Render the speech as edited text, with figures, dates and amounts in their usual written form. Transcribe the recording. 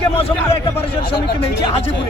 মৌসুমপুরে একটা পারিষদ শ্রমিককে মেরেছে হাজিপুরে।